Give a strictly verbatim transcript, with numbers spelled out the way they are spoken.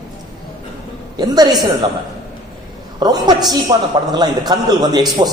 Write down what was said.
எந்த ரீசனும் இல்லாம ரொம்ப சீப்பான படங்கள்லாம் இந்த கண்கள் வந்து எக்ஸ்போஸ்.